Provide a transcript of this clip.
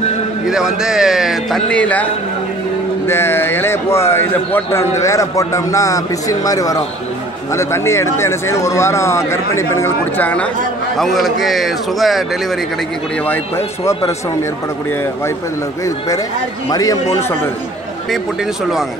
இதை வந்து தண்ணியில் இந்த இலையை இதை போட்ட இந்த வேரை போட்டோம்னா பிசின் மாதிரி வரும். அந்த தண்ணியை எடுத்து என்ன செய்யணும், ஒரு வாரம் கர்ப்பிணி பெண்கள் குடித்தாங்கன்னா அவங்களுக்கு சுக டெலிவரி கிடைக்கக்கூடிய வாய்ப்பு, சுகப்பிரசவம் ஏற்படக்கூடிய வாய்ப்பு இதில் இருக்குது. இதுக்கு பேர் மரியம்பூன்னு சொல்கிறது, பீ புட்டின்னு சொல்லுவாங்க.